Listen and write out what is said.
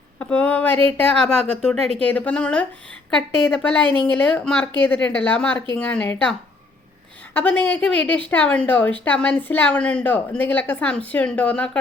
അപ്പോൾ വരയിട്ട് ആ ഭാഗത്തൂടെ അടിക്കുക. ഇതിപ്പോൾ നമ്മൾ കട്ട് ചെയ്തപ്പോൾ ലൈനിങ്ങിൽ മാർക്ക് ചെയ്തിട്ടുണ്ടല്ലോ, ആ മാർക്കിംഗ് ആണ് കേട്ടോ. അപ്പോൾ നിങ്ങൾക്ക് വീഡിയോ ഇഷ്ടമാവുണ്ടോ, മനസ്സിലാവണുണ്ടോ, എന്തെങ്കിലുമൊക്കെ സംശയമുണ്ടോ എന്നൊക്കെ.